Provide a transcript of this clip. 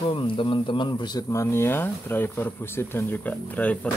Teman-teman Bushit Mania, driver Bushit dan juga driver